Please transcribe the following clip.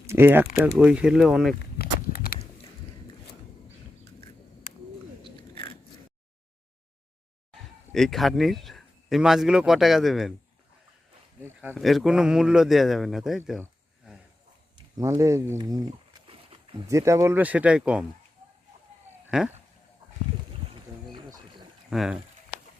এই একটা কই খেলে অনেক। এই খাটনির এই মাছগুলো ক টাকা দেবেন? এর কোনো মূল্য দেওয়া যাবে না, তাই তো? মানে যেটা বলবে সেটাই কম। হ্যাঁ হ্যাঁ।